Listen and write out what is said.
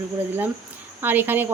করে দিলাম। আর এখানে।